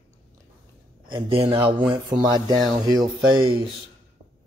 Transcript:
And then I went for my downhill phase.